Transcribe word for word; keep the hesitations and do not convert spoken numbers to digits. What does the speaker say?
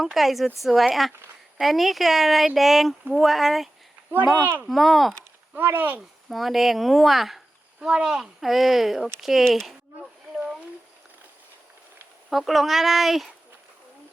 น้องไก่สุดสวยอะและนี่คืออะไรแดงวัวอะไร วัวแดง หม้อ หม้อแดง หม้อแดงงัว วัวแดง เออ โอเค หกลงอะไร